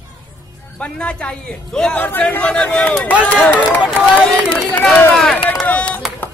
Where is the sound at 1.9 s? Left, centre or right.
Left.